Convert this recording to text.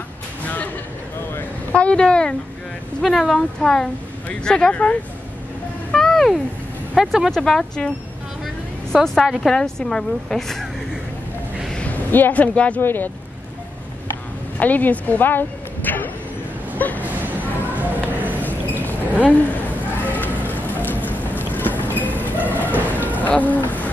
No. Go away. How you doing? I'm good. It's been a long time. Are you Is your girlfriend? Hi. Heard so much about you. Oh, really? So sad you cannot see my real face. Yes, I'm graduated. I leave you in school. Bye. Oh.